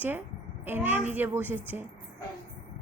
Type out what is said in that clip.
এনে নিজে বসেছে।